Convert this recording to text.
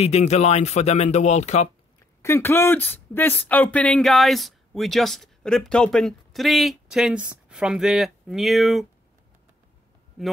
Leading the line for them in the World Cup. Concludes this opening, guys. We just ripped open 3 tins from the new.